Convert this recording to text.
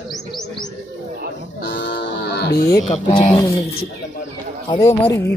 அப்படியே கப்பு சிப்புன்னு நின்றுக்குச்சு. அதே மாதிரி.